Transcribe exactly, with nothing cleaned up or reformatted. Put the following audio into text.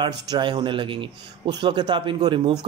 Plants dry होने लगेंगे। उस वक्त आप इनको रिमूव।